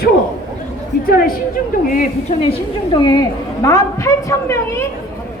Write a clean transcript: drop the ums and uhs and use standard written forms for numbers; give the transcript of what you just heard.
초 이전에 신중동에, 부천의 신중동에 18,000명이.